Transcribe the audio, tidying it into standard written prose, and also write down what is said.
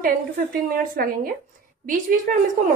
10 to 15 minutes लगेंगे। बीच बीच में हम इसको।